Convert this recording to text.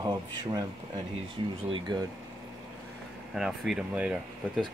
Of shrimp, and he's usually good. And I'll feed him later. But this